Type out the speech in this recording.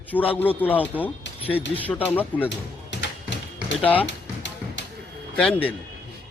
চূড়াগুলো তোলা হতো, সেই দৃশ্যটা আমরা তুলে ধরব। এটা প্যান্ডেল।